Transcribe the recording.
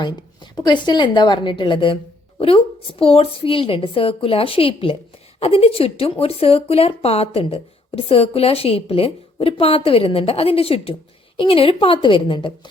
അപ്പോൾ ക്വസ്റ്റ്യനിൽ എന്താ പറഞ്ഞിട്ടുള്ളത്? ഒരു സ്പോർട്സ് ഫീൽഡ് ഉണ്ട് സർക്കുലർ ഷേപ്പിൽ. അതിന്റെ ചുറ്റും ഒരു സർക്കുലർ പാത്ത് ഉണ്ട്. ഒരു സർക്കുലർ ഷേപ്പിൽ ഒരു പാത്ത് വരുന്നുണ്ട്. അതിന്റെ ചുറ്റും ഇങ്ങനെ ഒരു പാത്ത് വരുന്നുണ്ട്.